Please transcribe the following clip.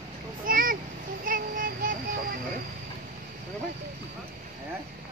Yan. Ayan.